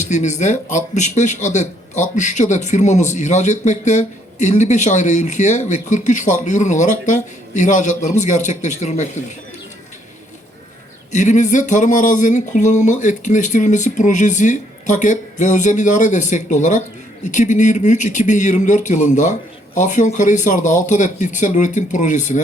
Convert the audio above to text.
Geçtiğimizde 65 adet, 63 adet firmamız ihraç etmekte, 55 ayrı ülkeye ve 43 farklı ürün olarak da ihracatlarımız gerçekleştirilmektedir. İlimizde tarım arazilerinin kullanılma etkinleştirilmesi projesi TAKEP ve özel idare destekli olarak 2023-2024 yılında Afyonkarahisar'da 6 adet bitkisel üretim projesine